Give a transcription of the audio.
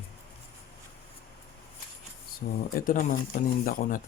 So, ito naman, paninda ko na to.